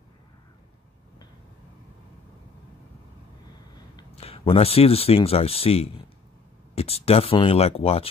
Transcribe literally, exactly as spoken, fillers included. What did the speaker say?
When I see the things I see, it's definitely like watching.